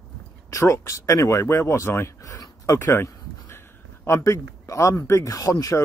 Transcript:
Trucks. Anyway, where was I? Okay. I'm big honcho